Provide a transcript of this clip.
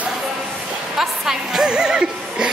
Was zeigt?